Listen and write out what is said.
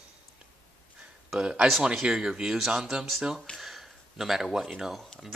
But I just want to hear your views on them still, no matter what, you know.